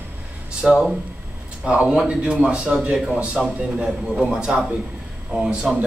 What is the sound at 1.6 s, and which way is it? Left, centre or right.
A man's voice, right.